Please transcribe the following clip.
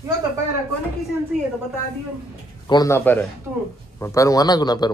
यो तो पहरा कोनी, किसी ने चाहिए तो बता दियो। कौन ना पहरे? तू। मैं पहरूंगा ना, क्यों ना पहरूं?